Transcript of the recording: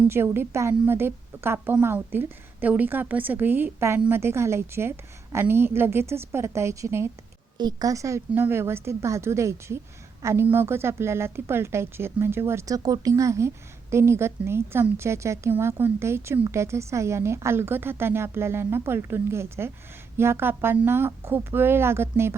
जेवढी पॅनमध्ये कापं मावतील तेवढी कापं सगळी पॅनमध्ये घालायची आहेत आणि लगेचच परतायची नाहीत. एका साईडनं व्यवस्थित भाजू द्यायची आणि मगच आपल्याला ती पलटायची आहेत. म्हणजे वरचं कोटिंग आहे ते निघत नाही. चमच्याच्या किंवा कोणत्याही चिमट्याच्या साहाय्याने अलगद हाताने आपल्याला यांना पलटून घ्यायचं आहे. ह्या कापांना खूप वेळ लागत नाही.